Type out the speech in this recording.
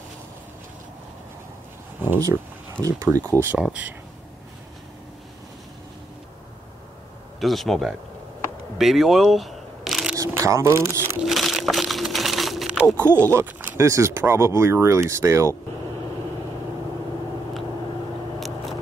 Oh, those are pretty cool socks. Doesn't smell bad. Baby oil, some combos. Oh, cool, look. This is probably really stale.